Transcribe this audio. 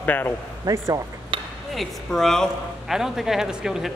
Battle. Nice sock. Thanks, bro. I don't think I have the skill to hit.